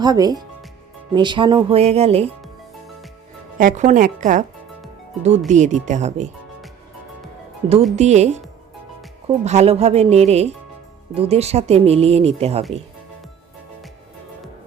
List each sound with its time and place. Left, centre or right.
0.0 s speech: centre
3.6 s speech: right
5.5 s speech: centre
7.9 s speech: centre